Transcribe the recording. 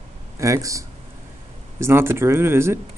X is not the derivative, is it?